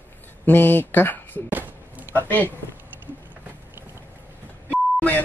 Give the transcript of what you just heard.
Nika. Kape.